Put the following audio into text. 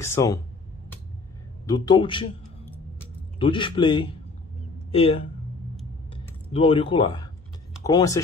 Conexão do touch, do display e do auricular. Com essas